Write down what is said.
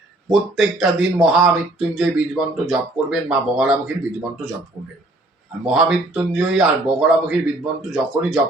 প্রত্যেকটা দিন মহামৃত্যুঞ্জয় বীজমন্ত্র জপ করবেন, মা বগলামুখীর বীজমন্ত্র জপ করবেন। আর মহামৃত্যুঞ্জয় আর বগলামুখীর বীজমন্ত্র যখনই জপ